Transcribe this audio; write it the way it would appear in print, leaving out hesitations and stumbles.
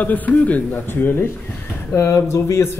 Beflügeln natürlich, so wie es